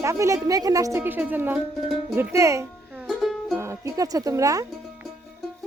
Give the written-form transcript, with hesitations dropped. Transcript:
তাহলে তুমি এখানে আসছো কিসের জন্য? ঘুরতে? কি করছো তোমরা?